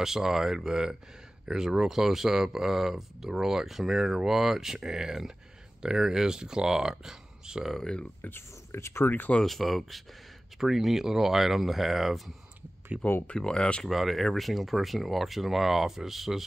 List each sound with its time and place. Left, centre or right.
0.0 s speech: centre
7.8 s speech: centre
8.3 s speech: left
9.0 s speech: left
9.4 s speech: centre
13.6 s speech: left
13.8 s speech: centre